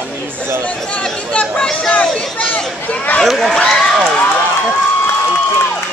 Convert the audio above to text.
Keep that pressure. Keep it. There we go. Oh, wow.